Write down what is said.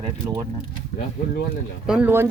ล็ดล้วนนะ เหรอล้วนๆเลยเหรอ ล้วนๆ